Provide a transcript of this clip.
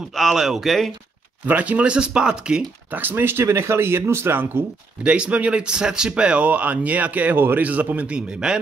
ale OK. Vrátíme-li se zpátky, tak jsme ještě vynechali jednu stránku, kde jsme měli C3PO a nějakého hry se zapomenutým jménem.